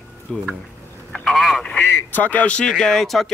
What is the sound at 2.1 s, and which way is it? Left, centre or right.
Speech, left.